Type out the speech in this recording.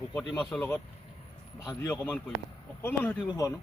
শুকতি মাছৰ লগত ভাজি অকণমান কৰিম, অকণমান হৈ থাকিব হোৱানো।